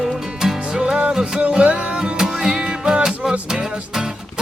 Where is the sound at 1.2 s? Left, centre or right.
Right.